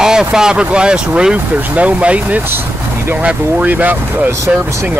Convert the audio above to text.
All fiberglass roof, there's no maintenance. You don't have to worry about servicing.